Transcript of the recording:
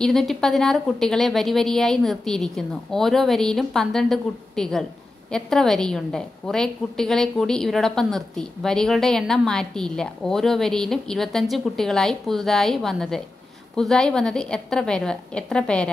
216 കുട്ടികളെ വരിവരിയായി നിർത്തിയിരിക്കുന്നു. ഓരോ വരിയിലും 12 കുട്ടികൾ. എത്ര വരിയുണ്ട്? കുറേ കുട്ടികളെ കൂടി ഇവരോടൊപ്പം നിർത്തി. വരികളുടെ എണ്ണം മാറ്റിയില്ല. ഓരോ വരിയിലും 25 കുട്ടികളായി പുതുതായി വന്നത് എത്ര പേരാണ്?